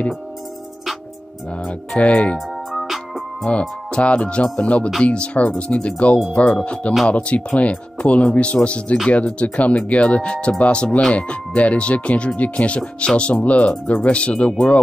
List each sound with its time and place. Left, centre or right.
2.0 s speech: left
2.7 s music: centre
3.4 s speech: left